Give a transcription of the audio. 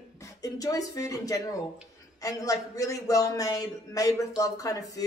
Enjoys food in general and like really well made, made with love kind of food.